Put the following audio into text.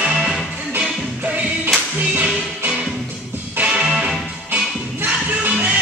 And then the crazy scene. Not too bad.